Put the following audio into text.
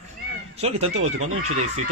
Solo che tante volte quando non c'è destri.